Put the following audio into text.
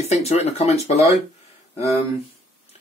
You think to it in the comments below.